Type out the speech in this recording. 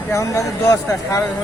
এখন বাজে 10টা, সাড়ে।